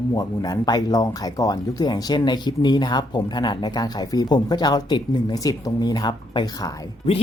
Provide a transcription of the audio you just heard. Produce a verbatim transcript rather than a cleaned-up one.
หมวดหมู่นั้นไปลองขายก่อน ยกตัวอย่างเช่นในคลิปนี้นะครับผมถนัดในการขายฟิล์มผมก็จะเอาติด หนึ่ง ใน สิบ ตรงนี้นะครับไปขายวิธี